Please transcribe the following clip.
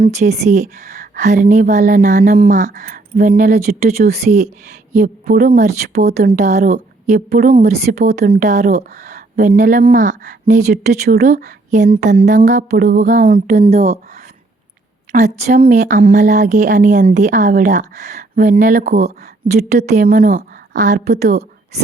చేసి హరిణి వాళ్ళ నానమ్మ వెన్నెల జుట్టు చూసి ఎప్పుడూ మర్చిపోతుంటారు, ఎప్పుడూ మురిసిపోతుంటారు. వెన్నెలమ్మ, నీ జుట్టు చూడు ఎంత అందంగా పొడవుగా ఉంటుందో, అచ్చం మీ అమ్మలాగే అని అంది ఆవిడ. వెన్నెలకు జుట్టు తేమను ఆర్పుతూ.